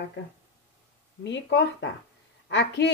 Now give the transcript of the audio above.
Me cortar. Aqui.